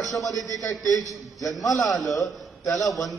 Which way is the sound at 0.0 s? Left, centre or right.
Centre.